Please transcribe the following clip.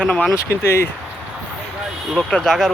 এখানে মানুষ কিন্তু এই লোকটা জায়গার।